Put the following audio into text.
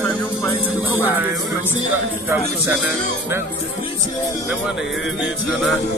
Na ma na yere ne nana.